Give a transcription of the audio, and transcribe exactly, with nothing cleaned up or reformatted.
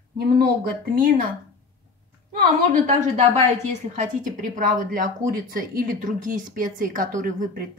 Немного тмина. Ну, а можно также добавить, если хотите, приправы для курицы или другие специи, которые вы предпочитаете.